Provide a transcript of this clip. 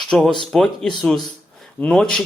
Що Господь Ісус ночі.